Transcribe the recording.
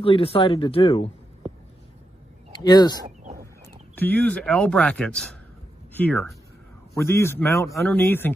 Decided to do is to use L brackets here, where these mount underneath and